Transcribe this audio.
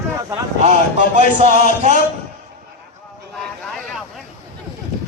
ต่อไปสะอาดครับ